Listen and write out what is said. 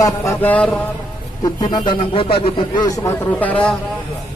Agar pimpinan dan anggota DPRD Sumatera Utara.